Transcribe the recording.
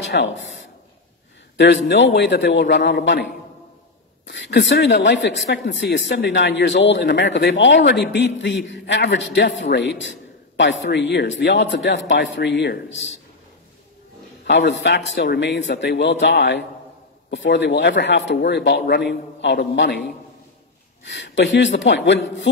Health, there is no way that they will run out of money. Considering that life expectancy is 79 years old in America, they've already beat the average death rate by 3 years, the odds of death by 3 years. However, the fact still remains that they will die before they will ever have to worry about running out of money. But here's the point. When